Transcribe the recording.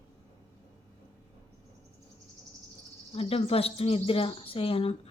అడ్డం ఫస్ట్ నిద్ర శయనం.